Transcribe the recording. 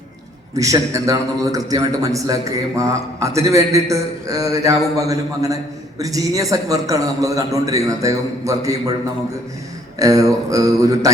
Vision എന്താണെന്നുള്ളത് കൃത്യമായിട്ട് മനസ്സിലാക്കുകയും അതിന് വേണ്ടിയിട്ട് രാവും പകലും അങ്ങനെ ഒരു ജീനിയസ് അറ്റ് വർക്കാണ് നമ്മളത് കണ്ടുകൊണ്ടിരിക്കുന്നത്. അദ്ദേഹം വർക്ക് ചെയ്യുമ്പോഴും നമുക്ക് ഒരു.